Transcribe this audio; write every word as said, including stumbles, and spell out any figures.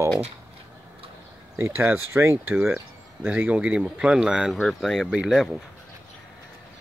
Then he ties a string to it. Then he gonna get him a plumb line where everything will be level.